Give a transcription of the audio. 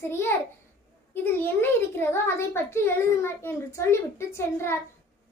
ஆசிரியர், இதில் என்ன இருக்கிறதோ அதை பற்றி எழுதுங்கள் என்று சொல்லிவிட்டு சென்றார்.